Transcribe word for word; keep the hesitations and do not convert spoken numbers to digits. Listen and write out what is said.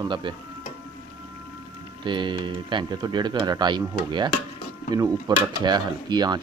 ہوندا پیا تے گھنٹے توں ڈیڑھ گھنٹہ ٹائم ہو گیا۔ ایہنوں اپر رکھیا ہلکی آنچ۔